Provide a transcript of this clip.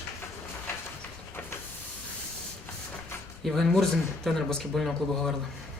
Євген Мурзін, тренер баскетбольного клубу «Говерла».